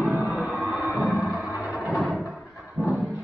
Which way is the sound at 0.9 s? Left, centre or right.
Centre.